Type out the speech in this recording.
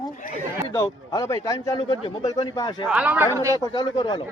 આપી દઉં. હાલો ભાઈ, ટાઈમ ચાલુ કરજો. મોબાઈલ કોની પાસે છે? ટાઈમ રાખો, ચાલુ કરો. હાલો.